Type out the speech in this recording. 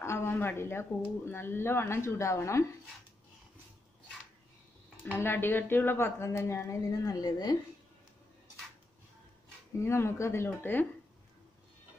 ആവാൻ പാടില്ല, നല്ലവണ്ണം ചൂടാവണം. നല്ല അടികട്ടിയുള്ള പാത്രം തന്നെയാണ് ഇതിന് നല്ലത്. ഇനി നമുക്ക് അതിലോട്ട്